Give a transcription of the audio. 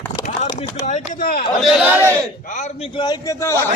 కార్మికుల ఐక్యత, కార్మికుల ఐక్యత.